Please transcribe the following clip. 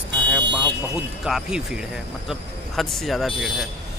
है, बहुत काफ़ी भीड़ है, मतलब हद से ज़्यादा भीड़ है।